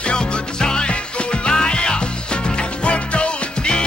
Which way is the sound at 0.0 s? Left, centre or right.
Left.